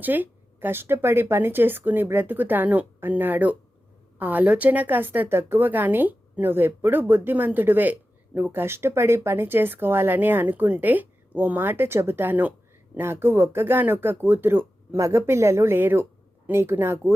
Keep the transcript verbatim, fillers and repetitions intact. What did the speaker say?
కష్టపడి పని చేసుకుని బ్రతుకుతాను అన్నాడు. ఆలోచన కాస్త తక్కువగాని నువ్వెప్పుడూ బుద్ధిమంతుడివే. నువ్వు కష్టపడి పని చేసుకోవాలని అనుకుంటే ఓ మాట చెబుతాను. నాకు ఒక్కగానొక్క కూతురు, మగపిల్లలు లేరు. నీకు నా.